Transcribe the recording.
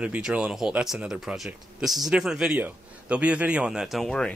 To be drilling a hole. That's another project. This is a different video. There'll be a video on that, don't worry.